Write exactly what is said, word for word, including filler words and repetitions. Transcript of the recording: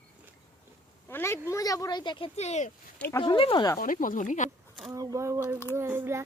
অনেক মজা বড়ইটা খেতে। এই তো। আসলেই মজা। অনেক মজা হবে। বড় বড় বড়।